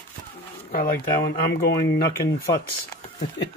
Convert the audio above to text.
I like that one. I'm going knuckin' futz.